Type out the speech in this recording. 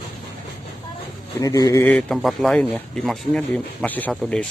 Ini di tempat lain ya, maksudnya di masih satu desa.